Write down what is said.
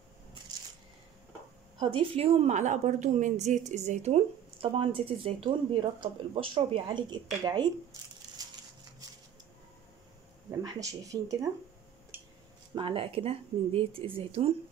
هضيف ليهم معلقة برضو من زيت الزيتون. طبعا زيت الزيتون بيرطب البشرة وبيعالج التجاعيد زي ما إحنا شايفين كده. معلقة كده من زيت الزيتون.